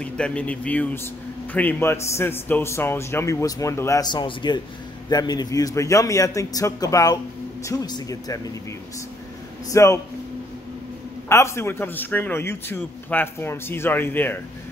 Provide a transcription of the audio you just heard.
To get that many views pretty much since those songs. Yummy was one of the last songs to get that many views. But Yummy, I think, took about 2 weeks to get that many views. So, obviously, when it comes to streaming on YouTube platforms, he's already there.